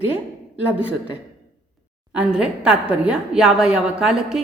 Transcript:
ಲಭಿಸುತ್ತೆ. ಅಂದರೆ ತಾತ್ಪರ್ಯ, ಯಾವ ಯಾವ ಕಾಲಕ್ಕೆ.